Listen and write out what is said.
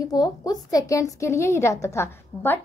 वो कुछ सेकेंड्स के लिए ही रहता था, बट।